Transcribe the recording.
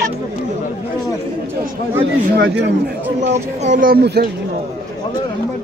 غادي يجمع ديال الله موسى.